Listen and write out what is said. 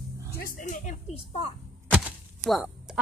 Just an empty spot. Well,